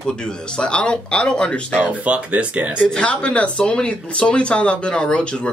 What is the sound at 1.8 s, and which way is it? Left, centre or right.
Speech, right.